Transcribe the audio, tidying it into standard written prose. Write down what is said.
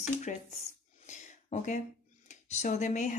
Secrets. Okay, so they may